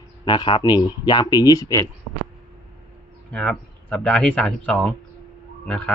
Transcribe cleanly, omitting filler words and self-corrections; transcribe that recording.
นะครับ นี่ยางปี 21 นะครับ สัปดาห์ที่ 32 นะครับ